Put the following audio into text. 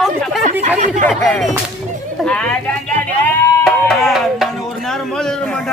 நான் ஒரு நேரம் போது இருக்க மாட்டேன்.